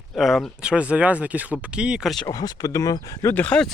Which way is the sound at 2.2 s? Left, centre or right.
Left.